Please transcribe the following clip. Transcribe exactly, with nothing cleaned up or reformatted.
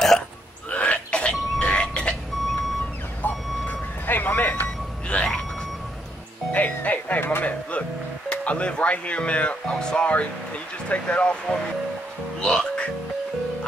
Hey, my man. Hey, hey, hey, my man, look. I live right here, man. I'm sorry. Can you just take that off for me? Look.